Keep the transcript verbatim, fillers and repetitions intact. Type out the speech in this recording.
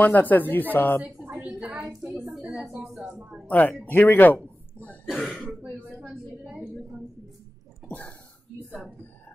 One that says U sub. All right, here we go. Wait, which one's today? U sub.